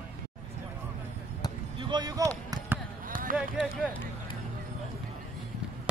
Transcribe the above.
You go, you go. Good, good, good.